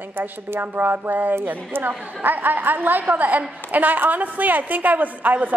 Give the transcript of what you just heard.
Think I should be on Broadway, and you know, I like all that, and I honestly, I think I was.